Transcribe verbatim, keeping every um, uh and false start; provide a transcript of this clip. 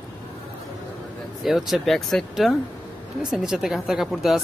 এ হচ্ছে ব্যাক সাইডটা, ঠিক আছে? নিচে থেকে হাতার কাপড় দেওয়া।